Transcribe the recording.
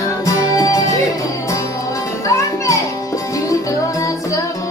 Perfect! You know that stuff.